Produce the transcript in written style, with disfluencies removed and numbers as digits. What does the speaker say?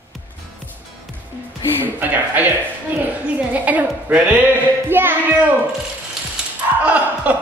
I got it. I got it. Okay, you got it. I don't. Ready? Yeah. You. Oh.